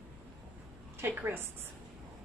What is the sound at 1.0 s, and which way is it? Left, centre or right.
Speech, right.